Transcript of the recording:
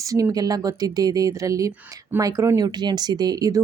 ನಿಮಗೆಲ್ಲ ಗೊತ್ತಿದ್ದೇ ಇದೆ, ಇದರಲ್ಲಿ ಮೈಕ್ರೋ ನ್ಯೂಟ್ರಿಯೆಂಟ್ಸ್ ಇದೆ. ಇದು.